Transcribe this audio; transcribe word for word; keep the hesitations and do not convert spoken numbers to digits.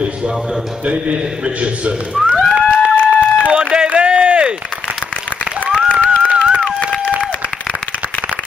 Please welcome David Richardson. Go on, David!